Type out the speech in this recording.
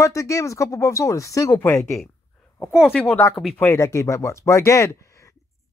But the game is a couple months old. It's a single player game. Of course, people are not going to be playing that game that much. But again,